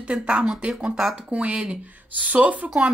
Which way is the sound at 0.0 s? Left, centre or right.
Right.